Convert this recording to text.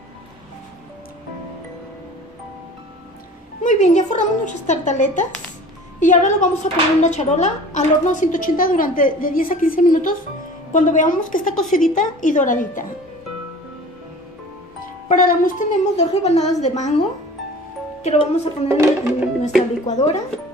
Muy bien, ya forramos nuestras tartaletas y ahora lo vamos a poner en una charola al horno a 180 durante de 10 a 15 minutos cuando veamos que está cocidita y doradita. Para la mousse tenemos 2 rebanadas de mango que lo vamos a poner en nuestra licuadora.